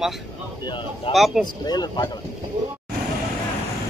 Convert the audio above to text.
பார்ப்போம். ட்ரெய்லர் பார்க்கலாம்.